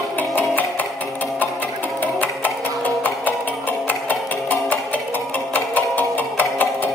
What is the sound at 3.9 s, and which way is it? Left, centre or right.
Music, left.